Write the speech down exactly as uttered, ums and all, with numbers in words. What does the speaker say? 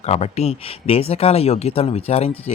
కాబట్టి దేశకాల యోగ్యతలను విచారించి.